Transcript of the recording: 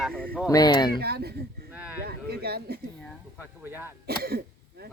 ແມ່ນ. ຄືກັນ. ລູกค้าคือบ่ย่าน.